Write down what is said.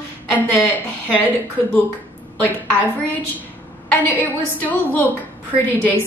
and their head could look like average and it will still look pretty decent.